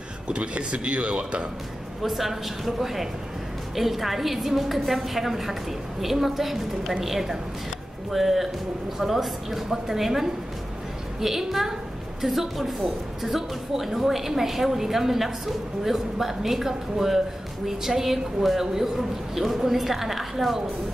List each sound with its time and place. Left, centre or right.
0.3 s speech: right
2.0 s a woman's voice: centre